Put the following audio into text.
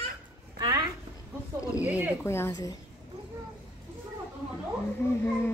ये देखो यहाँ से।